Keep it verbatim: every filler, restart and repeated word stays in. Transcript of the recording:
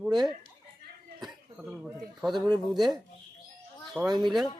পুরে ফতেপুরের বুথে সবাই মিলে।